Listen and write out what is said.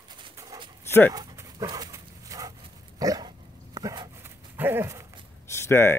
Sit. Stay.